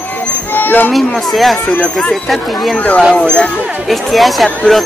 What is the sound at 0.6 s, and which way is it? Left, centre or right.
Speech, left.